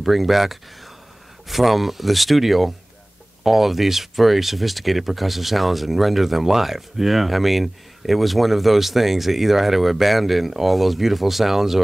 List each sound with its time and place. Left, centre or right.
0.0 s speech: centre